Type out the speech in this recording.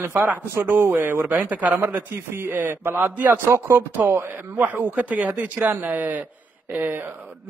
Faarax, kusoo dhawow warbaahinta Karamardha TV. Bal haddii aad soo koobto wax uu ka tegay hadday jiraan.